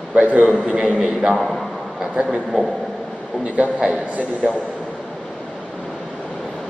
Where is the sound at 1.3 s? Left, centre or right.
Centre.